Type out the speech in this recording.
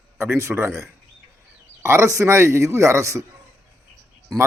அப்படின்னு சொல்கிறாங்க. அரசுனா இது அரசு.